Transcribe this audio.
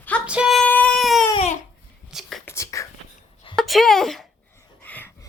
합체! 치크 치크. 합체!